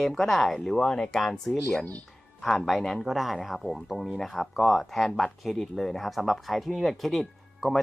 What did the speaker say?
มก็ได้ หรือว่าในการซื้อเหรียญผ่าน Binance ก็ได้นะครับผมตรงนี้นะครับก็แทนบัตรเครดิตเลยนะครับสำหรับใครที่มีบัตรเครดิตก็ไม่